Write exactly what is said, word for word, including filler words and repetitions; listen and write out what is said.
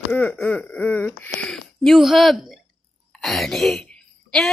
You have any?